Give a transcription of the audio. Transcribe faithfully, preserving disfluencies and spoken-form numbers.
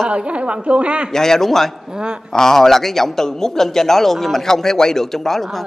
Ờ, chứ phải bằng chuông ha. Dạ dạ đúng rồi. Ờ, là cái giọng từ mút lên trên đó luôn, nhưng mình không thể quay được trong đó luôn không?